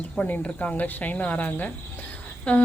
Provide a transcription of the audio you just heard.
பண்ணிட்டு இருக்காங்க, ஷைன் ஆகிறாங்க.